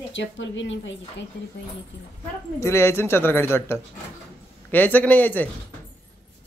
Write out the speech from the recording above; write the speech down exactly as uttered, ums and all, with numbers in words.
चप्पल बी नाही पाहिजे, काहीतरी पाहिजे तिला. तिला यायचं ना चंद्रगाडीत वाटतं. यायचं की नाही यायचंय?